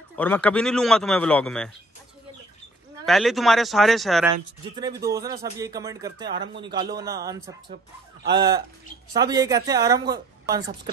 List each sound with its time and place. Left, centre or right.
0.1 s speech: centre
3.1 s speech: centre
4.3 s speech: centre
6.2 s speech: right
6.9 s speech: centre
7.7 s speech: right
9.1 s speech: centre